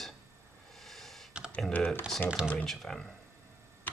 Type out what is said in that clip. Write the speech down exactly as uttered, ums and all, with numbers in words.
in the singleton range of n.